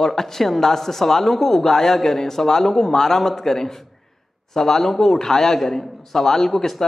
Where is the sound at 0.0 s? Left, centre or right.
Centre.